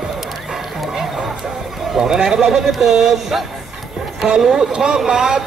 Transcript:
บอกได้ไหนครับเราเพิ่งเติม ทะลุช่องมา